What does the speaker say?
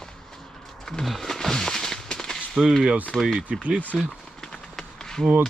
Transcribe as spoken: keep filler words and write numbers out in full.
Стою я в своїй теплиці. От.